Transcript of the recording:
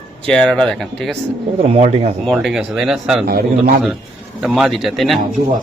চেহারাটা দেখেন, ঠিক আছে? কবুতর মল্টিং আছে। মল্টিং আছে, তাই না স্যার? হ্যাঁ, এটা কিন্তু মাদি। এটা মাদিটা, তাই না? হ্যাঁ, দুবার।